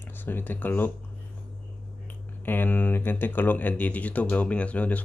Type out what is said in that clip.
So you take a look, and you can take a look at the digital wellbeing as well, just.